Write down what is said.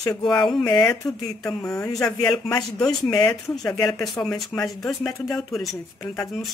Chegou a 1 metro de tamanho, já vi ela com mais de 2 metros, já vi ela pessoalmente com mais de 2 metros de altura, gente, plantada no